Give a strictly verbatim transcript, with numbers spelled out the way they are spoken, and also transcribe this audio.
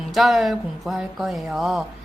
절 공부할 거예요.